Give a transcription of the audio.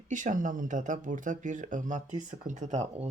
İş anlamında da burada bir maddi sıkıntı da.